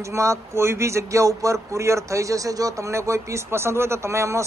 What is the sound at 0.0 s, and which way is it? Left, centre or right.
Speech, right.